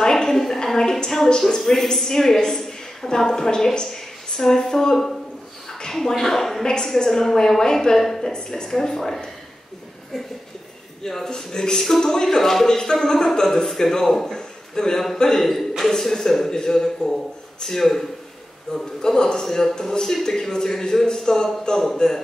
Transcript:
Like, and I could tell that she was really serious about the project. So I thought, okay, why not? Mexico's a long way away, but let's go for it. いや、私メキシコ遠いからあまり行きたくなかったんですけど、でもやっぱり、ね、シルセの非常にこう強い、なんていうかな、私にやってほしいって気持ちが非常に伝わったので。